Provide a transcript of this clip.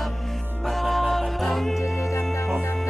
Dum diddly dum dum dum.